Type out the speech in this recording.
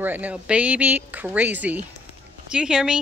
Right now, baby crazy. Do you hear me?